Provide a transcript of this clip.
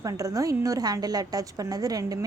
பண்ணுறதும் இன்னொரு handle attach பண்ணது ரெண்டுமே.